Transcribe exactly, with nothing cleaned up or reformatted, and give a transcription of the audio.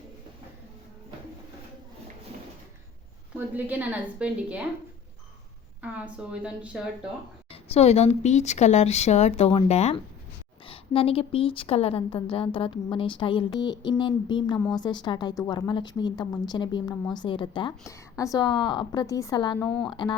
ಮೊದಲಿಗೆ ನನ್ನ ಹಸ್ಬೆಂಡಿಗೆ. ಸೊ ಇದೊಂದು ಶರ್ಟು. ಸೊ ಇದೊಂದು peach colour shirt ತೊಗೊಂಡೆ. ನನಗೆ ಪೀಚ್ ಕಲರ್ ಅಂತಂದರೆ ಒಂಥರ ತುಂಬಾ ಇಷ್ಟ. ಎಲ್ಲಿ ಇನ್ನೇನು ಭೀಮ್ನ ಅಮಾವಾಸ್ಯೆ ಸ್ಟಾರ್ಟ್ ಆಯಿತು. ವರಮಹಾಲಕ್ಷ್ಮಿಗಿಂತ ಮುಂಚೆನೇ ಭೀಮ್ನ ಅಮಾವಾಸ್ಯೆ ಇರುತ್ತೆ. ಸೊ ಪ್ರತಿ ಸಲವೂ.